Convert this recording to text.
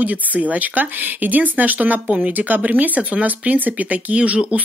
Будет ссылочка. Единственное, что напомню, декабрь месяц у нас, в принципе, такие же